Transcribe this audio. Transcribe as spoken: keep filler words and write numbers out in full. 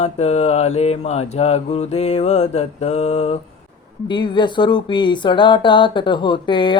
आले माझ्या गुरुदेव दत्त. दिव्य स्वरूपी सडा टाकत होते.